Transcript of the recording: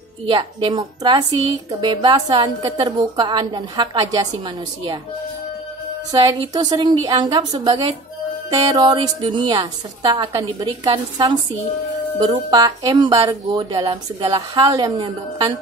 Ya, demokrasi, kebebasan, keterbukaan, dan hak asasi manusia. Selain itu sering dianggap sebagai teroris dunia serta akan diberikan sanksi berupa embargo dalam segala hal yang menyebabkan.